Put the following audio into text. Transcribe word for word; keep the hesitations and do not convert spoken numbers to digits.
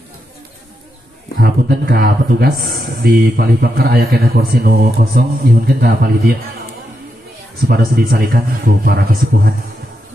Hapunten ka petugas di palih pengker aya keneh kursi nu kosong, nyuhunkeun ka palih dieu supados dicalikan ku para kasepuhan.